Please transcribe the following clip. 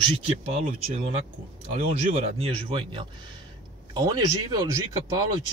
Žike Pavlovića ili onako, ali on Živorad, nije Živojin, jel? A on je živeo, Žika Pavlović.